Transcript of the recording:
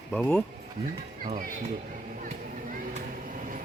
বাবু। হ্যাঁ, সুন্দর।